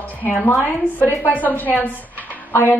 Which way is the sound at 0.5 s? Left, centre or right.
Left.